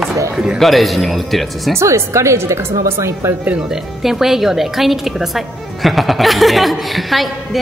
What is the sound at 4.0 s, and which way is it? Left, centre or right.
A woman's voice, centre.